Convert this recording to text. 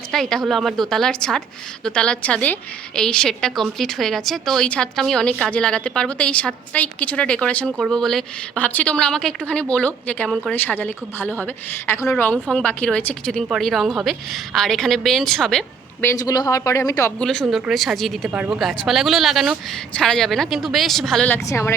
এটা হলো আমার দোতলার ছাদ। দোতলার ছাদে এই শেডটা কমপ্লিট হয়ে গেছে। তো এই ছাদটা আমি অনেক কাজে লাগাতে পারবো। তো এই ছাদটাই কিছুটা ডেকোরেশন করবো বলে ভাবছি। তোমরা আমাকে একটুখানি বলো যে কেমন করে সাজালে খুব ভালো হবে। এখনও রং ফং বাকি রয়েছে, কিছুদিন পরেই রং হবে। আর এখানে বেঞ্চ হবে, বেঞ্চগুলো হওয়ার পরে আমি টবগুলো সুন্দর করে সাজিয়ে দিতে পারবো। গাছপালাগুলো লাগানো ছাড়া যাবে না, কিন্তু বেশ ভালো লাগছে আমার।